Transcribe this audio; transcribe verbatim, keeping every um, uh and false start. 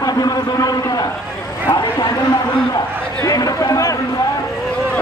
पाठीमागे दोन ओळी करा आणि कॅन्डल मागून घ्या, मेणबत्त्या मागून घ्या.